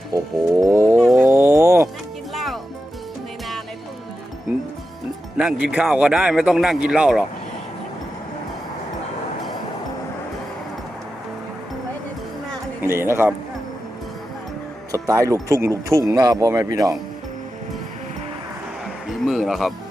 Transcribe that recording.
โอ้โห นั่งกินเหล้าในนาในทุ่งนา นั่งกินข้าวก็ได้ไม่ต้องนั่งกินเหล้าหรอก ไว้ในทุ่งนาเลย นี่นะครับ สไตล์ลูกทุ่งลูกทุ่งนะครับพ่อแม่พี่น้องฝีมือนะครับ